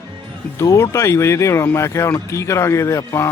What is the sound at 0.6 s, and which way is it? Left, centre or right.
Speech, left.